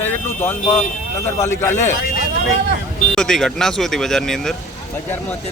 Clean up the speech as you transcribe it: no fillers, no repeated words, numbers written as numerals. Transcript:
એટલું ધોનમાં નગરપાલિકા લે. શું હતી ઘટના, શું હતી બજારની અંદર? બજારમાં.